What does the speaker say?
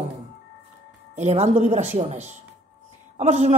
Elevando vibraciones. Vamos a hacer una